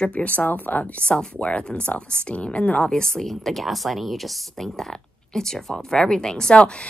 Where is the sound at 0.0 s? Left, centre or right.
Centre.